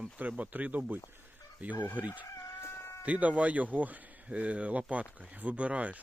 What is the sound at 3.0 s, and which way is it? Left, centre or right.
Speech, right.